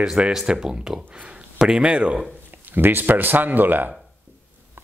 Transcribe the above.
Desde este punto. Primero, dispersándola.